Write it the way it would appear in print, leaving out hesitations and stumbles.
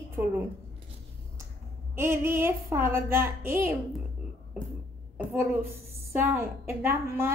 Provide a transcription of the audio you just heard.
Ele fala da evolução da mãe.